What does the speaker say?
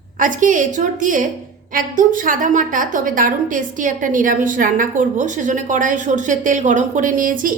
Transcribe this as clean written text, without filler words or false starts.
আজকে এঁচোড় দিয়ে একদম সাদা মাটা তবে দারুণ টেস্টি একটা নিরামিষ রান্না করব। সেজন্য কড়াইয়ে সর্ষের তেল গরম করে নিয়েছি।